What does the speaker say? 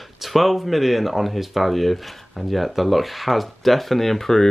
12 million on his value, and yeah, the luck has definitely improved.